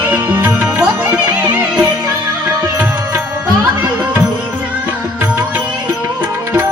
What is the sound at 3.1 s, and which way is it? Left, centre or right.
Music, right.